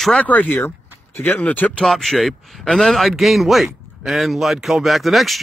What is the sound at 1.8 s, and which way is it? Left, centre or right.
Speech, centre.